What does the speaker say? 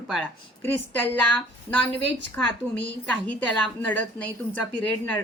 पाळा. क्रिस्टलला नॉनव्हेज खा तुम्ही, काही त्याला नडत नाही, तुमचा पिरियड.